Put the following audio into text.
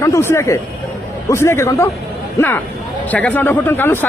তো উসিলাকে, উসিলাকে কোন তো না, শেখ হাসিনা কারণ।